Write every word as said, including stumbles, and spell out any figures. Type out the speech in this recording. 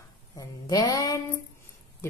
And then